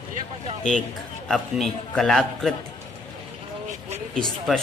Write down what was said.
एक अपनी कलाकृति स्पष्ट।